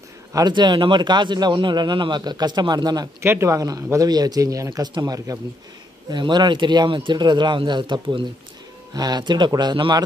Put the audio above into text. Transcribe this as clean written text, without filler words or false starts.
அடுத்து நம்மகிட்ட காசு இல்லை, ஒன்றும் இல்லைன்னா நம்ம கஷ்டமாக இருந்தால் நான் கேட்டு வாங்கணும், உதவியை செய்யுங்க, எனக்கு கஷ்டமாக இருக்குது அப்படின்னு. முதலாளி தெரியாமல் திருடுறதுலாம் வந்து அது தப்பு வந்து. திருடக்கூடாது. நம்ம.